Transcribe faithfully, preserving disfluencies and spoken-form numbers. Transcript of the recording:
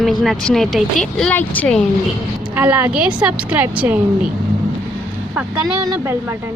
మీకు నచ్చినట్టయితే లైక్ చేయండి, అలాగే సబ్స్క్రైబ్ చేయండి. పక్కనే ఉన్న బెల్ బటన్.